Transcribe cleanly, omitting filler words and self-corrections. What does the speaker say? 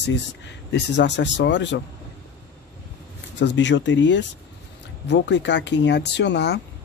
Desses acessórios, ó, essas bijuterias. Vou clicar aqui em adicionar.